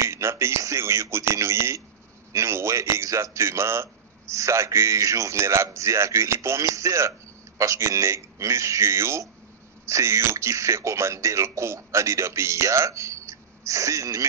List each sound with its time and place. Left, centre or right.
0.0 s a man's voice: right